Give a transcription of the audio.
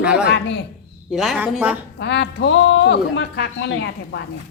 500 บาทนี่ นี่ละตัวนี้ละ ปาดโถคือมาคักมาเลยอะแถวบาทนี่